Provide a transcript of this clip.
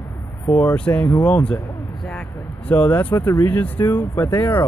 for saying who owns it. Exactly. So that's what the regents do, but they are a